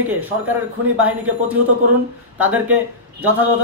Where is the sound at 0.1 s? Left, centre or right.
Centre.